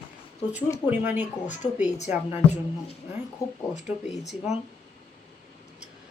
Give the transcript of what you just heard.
প্রচুর পরিমাণে কষ্ট পেয়েছে আপনার জন্য, হ্যাঁ, খুব কষ্ট পেয়েছে এবং।